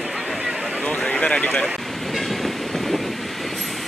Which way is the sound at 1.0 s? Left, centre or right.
Left.